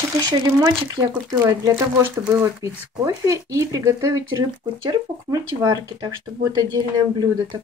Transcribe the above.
Тут еще лимончик я купила для того, чтобы его пить с кофе и приготовить рыбку терпуг в мультиварке. Так что будет отдельное блюдо.